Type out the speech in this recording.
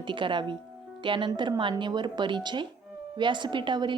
करावी. त्यानंतर मान्यवर परिचय, व्यासपीठावरील.